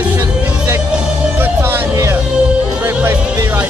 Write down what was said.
Music, good time here. Great place to be right.